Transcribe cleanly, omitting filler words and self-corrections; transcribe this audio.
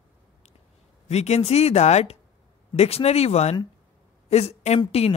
We can see that dictionary 1 is empty now.